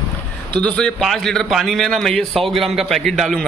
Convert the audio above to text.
तो दोस्तों ये 5 लीटर पानी में ना मैं ये 100 ग्राम का पैकेट डालूंगा।